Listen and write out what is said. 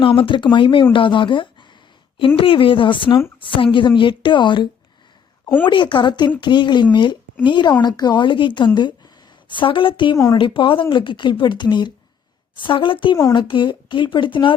நாமத்திற்கு மகிமை உண்டாதாக. இன்றைய வேதவசனம் சங்கீதம் 8:6. உம்முடைய கரத்தின் கிரியைகளின் மேல் நீர் அவனுக்கு ஆளுகை தந்து சகலத்தையும் அவனுடைய பாதங்களுக்கு கீழ்ப்படுத்தினீர். சகலத்தையும் அவனுக்கு கீழ்ப்படுத்தினார்.